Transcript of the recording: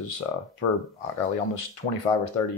For golly, almost 25 or 30